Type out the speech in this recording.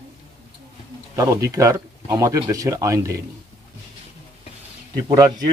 তার অধিকার আমাদের দেশের আইন দেয়নি। ত্রিপুরাজ্যের।